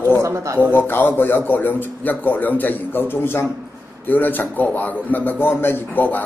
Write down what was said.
中心一大堆。個個搞一個有一國兩制研究中心。屌你陳國華，唔係嗰個咩葉國華。